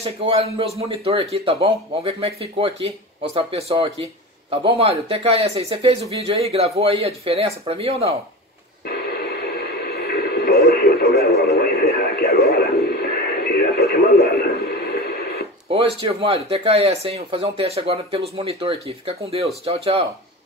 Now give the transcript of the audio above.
Aqui nos meus monitor aqui, tá bom? Vamos ver como é que ficou aqui. Mostrar pro pessoal aqui. Tá bom, Mário? TKS aí. Você fez o vídeo aí? Gravou aí a diferença pra mim ou não? Poxa, eu tô gravando. Vou encerrar aqui agora e já tô te mandando. Positivo, Mário. TKS, hein? Vou fazer um teste agora pelos monitor aqui. Fica com Deus. Tchau, tchau.